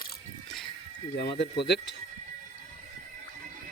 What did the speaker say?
এই যে আমাদের প্রজেক্ট।